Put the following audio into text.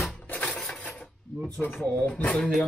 Nødt til at få ordnet det her.